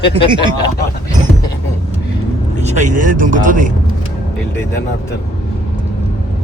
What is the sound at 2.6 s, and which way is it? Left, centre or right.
Speech, right.